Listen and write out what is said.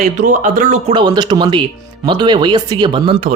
ಇದ್ರು. ಅದರಲ್ಲೂ ಕೂಡ ಒಂದಷ್ಟು ಮಂದಿ ಮದುವೆ ವಯಸ್ಸಿಗೆ ಬಂದಂಥವರು.